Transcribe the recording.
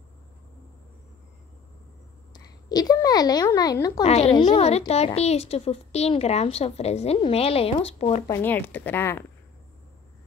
இது மேலேயும் நான் இன்னும் கொஞ்சம் இன்னும் ஒரு 30:15 grams of resin மேலேயும் ஸ்போர் பண்ணி எடுத்துக்கிறேன்.